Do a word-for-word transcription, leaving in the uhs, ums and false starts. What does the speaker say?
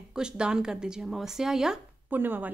कुछ दान कर दीजिए अमावस्या या पूर्णिमा वाले।